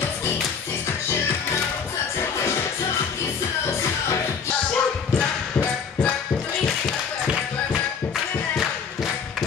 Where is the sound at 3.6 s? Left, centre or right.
Left.